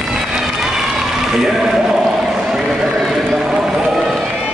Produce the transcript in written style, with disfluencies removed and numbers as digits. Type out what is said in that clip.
The end ball, Great American on ball.